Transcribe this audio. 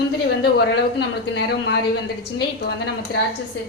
முந்திரி வந்து ஓரளவுக்கு நம்மளுக்கு நிறம் மாறி வந்துடுச்சுங்க. இப்போ வந்து நம்ம திராட்சை.